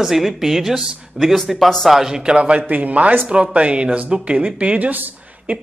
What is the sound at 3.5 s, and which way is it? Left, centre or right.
Speech, right.